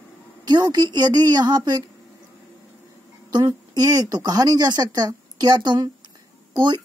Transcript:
क्योंकि यदि यहाँ पे तुम ये तो कहा नहीं जा सकता क्या तुम कोई।